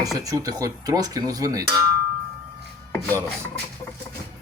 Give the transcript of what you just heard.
Ще чути хоч трошки, ну, звенить. Зараз.